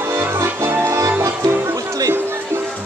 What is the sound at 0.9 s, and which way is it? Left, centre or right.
Music, right.